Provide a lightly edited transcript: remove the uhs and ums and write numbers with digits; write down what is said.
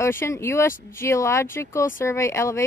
Ocean, U.S. Geological Survey elevation.